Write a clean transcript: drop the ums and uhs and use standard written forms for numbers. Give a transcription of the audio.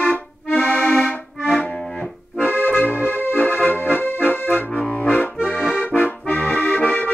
(no speech)